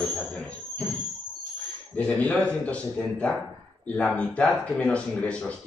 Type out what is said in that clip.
Desde 1970, la mitad que menos ingresos